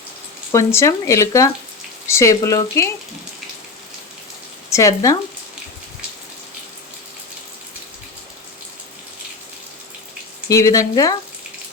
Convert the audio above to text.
కొంచెం ఎలుక షేపులోకి చేద్దాం. ఈ విధంగా.